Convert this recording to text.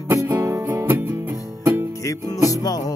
Keeping the small.